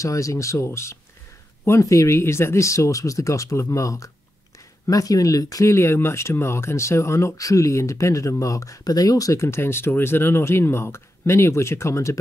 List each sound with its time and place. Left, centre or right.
0.0 s speech: left
4.8 s speech: left
9.4 s speech: left